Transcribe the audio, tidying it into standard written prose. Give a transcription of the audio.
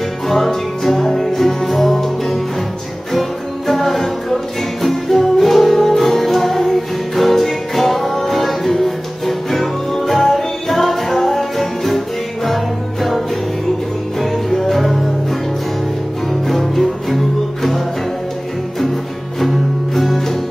ความจริงใจ ผมจะคนคนนั้นคนที่คุณก็รู้ว่าใคร คนที่คอยอยู่ ดูแลระยะไกล ทำอย่างไรก็ยอมเป็นห่วงคุณเหมือนเดิม คุณก็รู้ว่าใคร